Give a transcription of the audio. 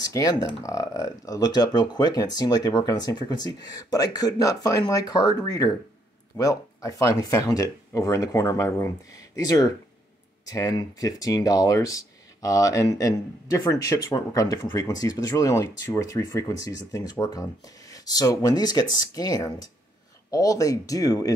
Scan them. I looked up real quick and it seemed like they work on the same frequency, but I could not find my card reader. Well, I finally found it over in the corner of my room. These are $10, $15, and different chips work on different frequencies, but there's really only 2 or 3 frequencies that things work on. So when these get scanned, all they do